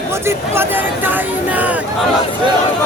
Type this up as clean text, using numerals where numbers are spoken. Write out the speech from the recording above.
মুজিববাদের ঠাঁই নাই।